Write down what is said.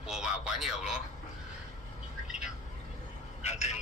Ùa vào quá nhiều đúng không?